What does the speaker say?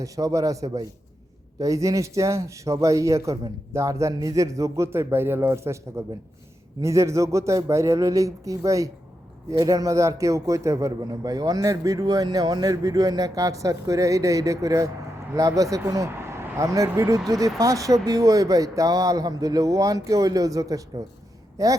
সবার আছে ভাই। তো এই জিনিসটা সবাই ইয়ে করবেন, যার যার নিজের যোগ্যতায় বাইরে লওয়ার চেষ্টা করবেন। নিজের যোগ্যতায় বাইরে লইলে কি ভাই, এটার মাঝে আর কেউ কইতে পারবে না ভাই। অন্যের ভিডিও এনে, অন্যের ভিডিও এনে কাট সাট করে এইটা এইটা করে লাভ আছে কোনো? আপনার ভিডিও যদি 500 ভিউ হয় ভাই, তাও আলহামদুলিল্লাহ, 1K হইলেও যথেষ্ট।